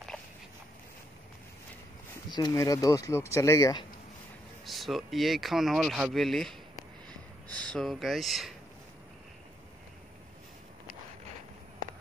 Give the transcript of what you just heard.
जो मेरा दोस्त लोग चले गया। सो এইখন হ'ল হাভেলি। So guys.